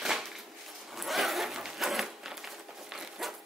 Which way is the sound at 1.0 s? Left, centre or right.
Centre.